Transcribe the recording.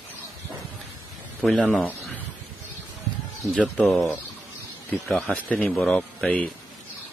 Puilano joto Tripura hasteni borok tei.